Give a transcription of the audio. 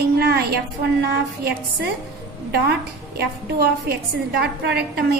F1 of x dot F2 of x, dot product நம்ம.